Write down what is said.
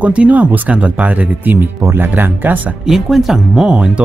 Continúan buscando al padre de Timmy por la gran casa y encuentran moho en